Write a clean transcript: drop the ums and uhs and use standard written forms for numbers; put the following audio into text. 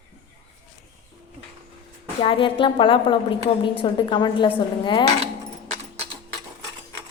யார் யாருக்கெல்லாம் பலாப்பழம் பிடிக்கும் அப்படின்னு சொல்லிட்டு கமெண்ட்டில் சொல்லுங்கள்.